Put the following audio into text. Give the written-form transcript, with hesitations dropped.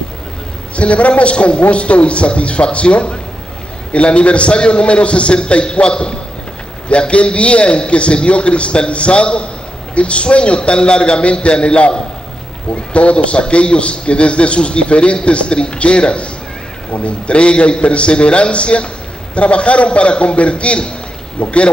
Celebramos con gusto y satisfacción el aniversario número 64 de aquel día en que se vio cristalizado el sueño tan largamente anhelado por todos aquellos que desde sus diferentes trincheras, con entrega y perseverancia, trabajaron para convertir lo que era